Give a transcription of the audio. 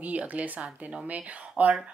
अगले 7 दिनों में और।